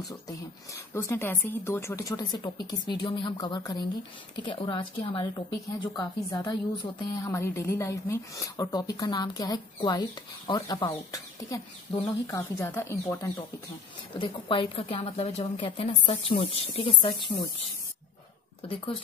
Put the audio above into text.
होते हैं। तो स्टूडेंट ऐसे ही दो छोटे छोटे से टॉपिक इस वीडियो में हम कवर करेंगे, ठीक है। और आज के हमारे टॉपिक हैं जो काफी ज्यादा यूज होते हैं हमारी डेली लाइफ में, और टॉपिक का नाम क्या है, क्वाइट और अबाउट, ठीक है। दोनों ही काफी ज्यादा इंपॉर्टेंट टॉपिक हैं। तो देखो क्वाइट का क्या मतलब है, जब हम कहते हैं ना सचमुच, ठीक है, सचमुच, तो देखो।